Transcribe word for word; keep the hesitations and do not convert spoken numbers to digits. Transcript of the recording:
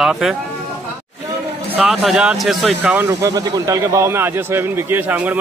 साफ है। सात हजार छह सौ इक्यावन रुपये प्रति क्विंटल के भाव में आज ये सोयाबीन बिकी है शामगढ़।